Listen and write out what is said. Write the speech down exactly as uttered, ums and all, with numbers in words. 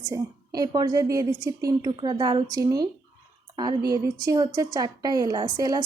এই পর্যায়ে দিয়ে দিচ্ছি তিন টুকরা দারুচিনি আর দিয়ে দিচ্ছি হচ্ছে চারটা এলাচ। এলাচ।